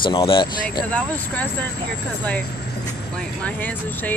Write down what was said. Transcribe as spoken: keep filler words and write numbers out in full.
And all that. Like, cause I was stressed earlier, cause like, like my hands were shaking.